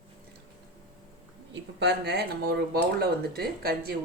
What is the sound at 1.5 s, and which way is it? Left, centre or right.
Speech, right.